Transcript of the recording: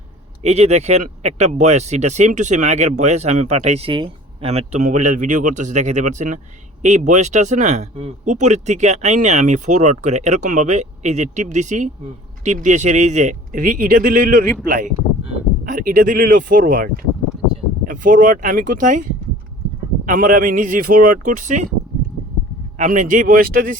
এই যে দেখেন একটা ভয়েস, এটা same to same আগের ভয়েস আমি পাঠাইছি। আমি তো মোবাইলটা ভিডিও করতেছি, দেখাইতে পারছি না। এই ভয়েসটা আছে না, উপরের থেকে আইনে আমি ফরওয়ার্ড করে এরকমভাবে এই যে টিপ দিছি, টিপ দিয়ে সে এই যে এটা দিলে হইলো রিপ্লাই, আর এটা দিলে হইলো ফরওয়ার্ড। ফরওয়ার্ড আমি কোথায়, আমি নিজে ফরওয়ার্ড করছি। আপনি যেই ভয়েসটা দিচ্ছি।